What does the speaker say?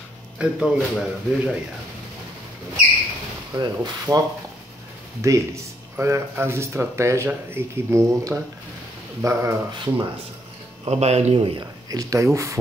Então, galera, veja aí. Olha o foco deles. Olha as estratégias em que monta a fumaça. Olha o baianinho aí, ó. Ele tá aí o foco.